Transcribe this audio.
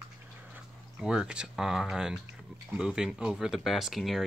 Worked on moving over the basking area.